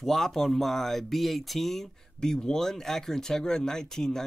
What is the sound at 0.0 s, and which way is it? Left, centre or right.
Speech, centre.